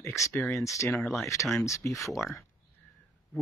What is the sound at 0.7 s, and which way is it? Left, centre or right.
Speech, left.